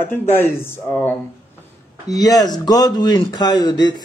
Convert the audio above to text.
I think that is yes, Godwin Kayode.